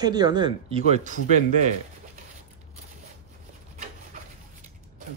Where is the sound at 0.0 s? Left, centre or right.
Centre.